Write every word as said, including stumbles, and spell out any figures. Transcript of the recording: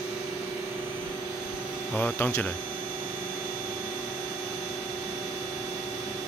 我等一下。